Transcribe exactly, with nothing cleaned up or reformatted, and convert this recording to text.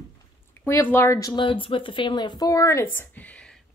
We have large loads with the family of four, and it's